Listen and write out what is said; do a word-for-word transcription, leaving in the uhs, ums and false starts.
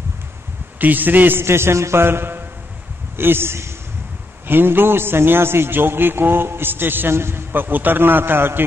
तीसरे स्टेशन पर इस हिंदू सन्यासी जोगी को स्टेशन पर उतरना था।